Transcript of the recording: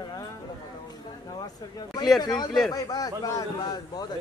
Clear, field clear. बस बस बस बहुत।